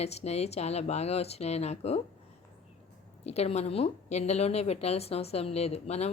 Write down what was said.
నచ్చినాయి, చాలా బాగా వచ్చినాయి నాకు. ఇక్కడ మనము ఎండలోనే పెట్టాల్సిన అవసరం లేదు. మనం.